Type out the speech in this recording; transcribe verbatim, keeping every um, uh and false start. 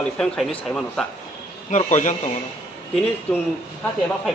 Qualify khainai saimano ta. Nor koijon tongo? Tini chung hati ba phai.